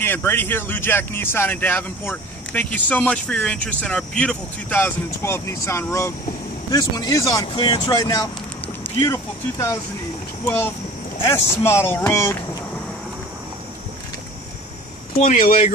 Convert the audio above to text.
And Brady here at Lujack Nissan in Davenport. Thank you so much for your interest in our beautiful 2012 Nissan Rogue. This one is on clearance right now. Beautiful 2012 S model Rogue. Plenty of leg